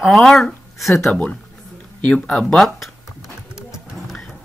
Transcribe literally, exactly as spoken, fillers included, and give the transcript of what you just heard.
are suitable. يبقى but.